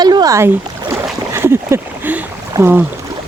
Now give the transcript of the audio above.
Ay. Oh.